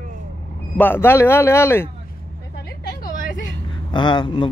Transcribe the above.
Va, dale, dale, dale. De salir tengo, va a decir. Ajá, nos